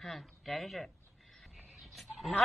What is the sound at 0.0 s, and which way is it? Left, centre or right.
Speech, centre.